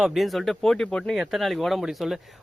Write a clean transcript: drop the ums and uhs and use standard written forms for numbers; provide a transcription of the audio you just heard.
அப்படின்னு சொல்லிட்டு போட்டி போட்டுன்னு எத்தனை நாளைக்கு ஓட முடியும் சொல்லு.